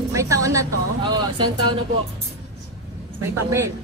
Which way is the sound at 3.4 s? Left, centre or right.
Centre.